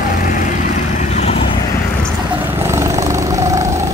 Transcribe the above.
(no speech)